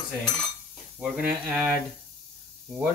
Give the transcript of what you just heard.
We're gonna add 1